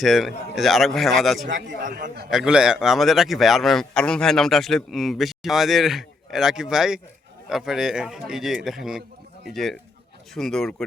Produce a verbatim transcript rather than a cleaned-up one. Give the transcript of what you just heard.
এই যে আরেক ভাই আমাদের আছে, এগুলো আমাদের রাকিব ভাই, আরমান আরমান ভাইয়ের নামটা আসলে উম, বেশি আমাদের রাকিব ভাই। তারপরে এই যে দেখেন, এই যে সুন্দর করে।